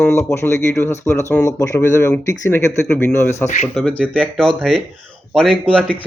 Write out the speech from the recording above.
রচনামূলক প্রশ্ন লিখে YouTube search করলে রচনামূলক প্রশ্ন পেয়ে যাবে। এবং টিক চিহ্নের ক্ষেত্রে একটু ভিন্নভাবে সার্চ করতে হবে, যেহেতু একটা অধ্যায়ে অনেকগুলা টিক।